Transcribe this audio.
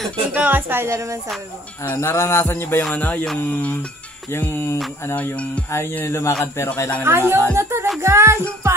Ikaw ka Spider-Man, sabi mo. Naranasan niyo ba yung ano, yung ayaw niyo na lumakad pero kailangan lumakad? Ayaw na talaga. Yung